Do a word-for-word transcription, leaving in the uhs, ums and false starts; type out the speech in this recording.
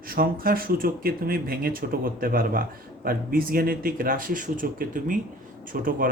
সংখ্যার সূচককে তুমি ভেঙে ছোট করতে পারবা, বাট বীজগাণিতিক রাশির সূচককে তুমি ছোট করা।